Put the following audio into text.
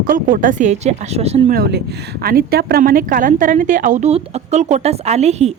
अक्कलकोटास यायचे आश्वासन मिळवले आणि त्याप्रमाणे कालांतराने ते अवधूत अक्कलकोटास आलेही.